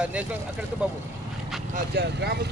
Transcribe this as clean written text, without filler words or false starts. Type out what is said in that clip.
National అక్కడ బాబు గ్రామ.